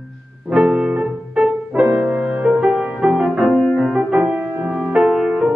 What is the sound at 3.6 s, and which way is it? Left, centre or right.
Music, centre.